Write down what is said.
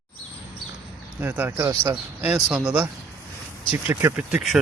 Evet arkadaşlar, en sonunda da çiftlik köpürttük şöyle.